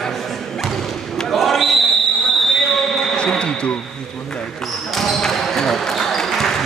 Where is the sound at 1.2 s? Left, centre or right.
Centre.